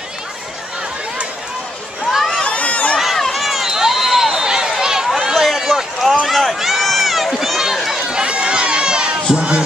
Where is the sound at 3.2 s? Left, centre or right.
Centre.